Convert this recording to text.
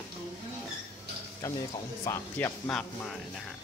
ก็มีของฝากเพียบมากมายนะฮะ